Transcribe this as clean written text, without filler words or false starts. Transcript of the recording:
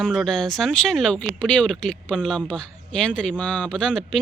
நம்மளோட சன்ஷைன் லவ்க்கு இப்படியே ஒரு கிளிக் பண்ணலாம்ப்பா. ஏன் தெரியுமா? அப்போ தான் அந்த.